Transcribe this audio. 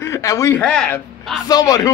And we have someone who